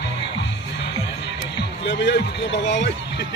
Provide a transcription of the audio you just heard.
ले भैया, कितना भगा भाई।